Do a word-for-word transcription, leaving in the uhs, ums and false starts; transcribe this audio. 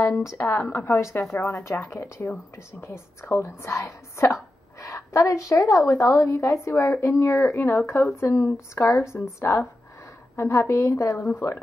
And um, I'm probably just gonna throw on a jacket too, just in case it's cold inside. So I thought I'd share that with all of you guys who are in your, you know, coats and scarves and stuff. I'm happy that I live in Florida.